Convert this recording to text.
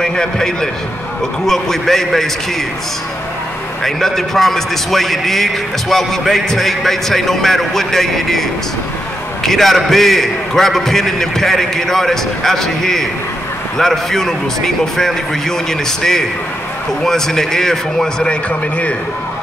Ain't had Payless or grew up with Bebe's kids. Ain't nothing promised this way, you dig? That's why we Baytay, Baytay, no matter what day it is. Get out of bed, grab a pen and then pad and get all that's out your head. A lot of funerals, need more family reunion instead. Put ones in the air for ones that ain't coming here.